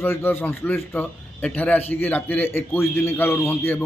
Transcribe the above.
ସହିତ ସଂଶ୍ଳିଷ୍ଟ ଏଠାରେ ଆସିକି ରାତିରେ 21 ଦିନ କାଳ ରୁହନ୍ତି ଏବଂ।